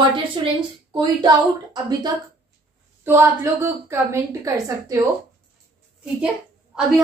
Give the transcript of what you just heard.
Students, कोई doubt अभी तक तो आप लोग कमेंट कर सकते हो, ठीक है। अभी।